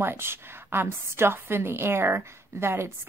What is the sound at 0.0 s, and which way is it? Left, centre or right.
A woman's voice, right.